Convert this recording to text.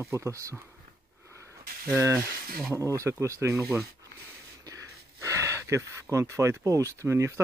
Potassa. U sekwestrin ukoll. Kif kont fajt post minn jiftakar.